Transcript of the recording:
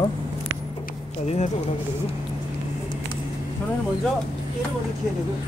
자, 내려서 올라가게 되고, 전원을 먼저 얘를 먼저 켜야 되고.